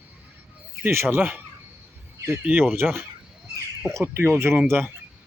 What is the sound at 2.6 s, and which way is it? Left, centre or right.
Speech, right.